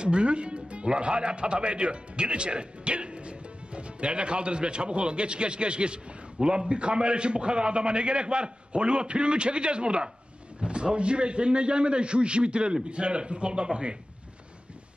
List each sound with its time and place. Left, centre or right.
0.0 s a man's voice: right